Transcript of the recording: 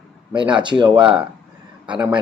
ไม่น่าเชื่อว่า อนามัย